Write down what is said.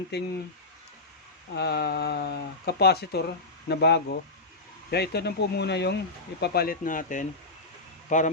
Ating capacitor na bago. Kaya ito na po muna yung ipapalit natin para.